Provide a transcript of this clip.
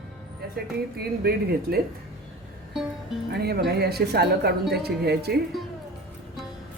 त्यासाठी 3 बीट घेतलेत आणि हे बघा, हे असे सालं काढून त्याची घ्यायची.